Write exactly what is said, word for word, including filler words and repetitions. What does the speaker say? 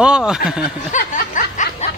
Oh.